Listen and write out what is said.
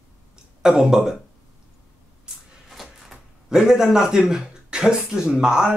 Bombe. Wenn wir dann nach dem köstlichen Mahl